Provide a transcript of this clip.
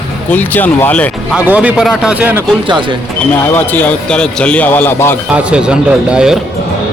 કુલચન વાલે. આ ગોબી પરાઠા છે અને કુલચા છે. અમે આવ્યા છીએ અત્યારે જલિયાવાલા બાગ. આ છે જનરલ ડાયર.